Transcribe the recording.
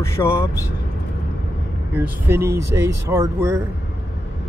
Shops. Here's Finney's Ace Hardware.